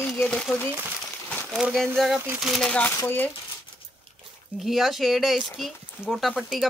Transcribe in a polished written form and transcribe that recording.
ये देखो जी, ऑर्गेन्जा का पीस मिलेगा आपको। ये घिया शेड है इसकी, गोटा पट्टी का।